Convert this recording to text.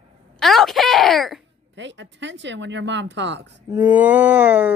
I don't care! Pay attention when your mom talks. No.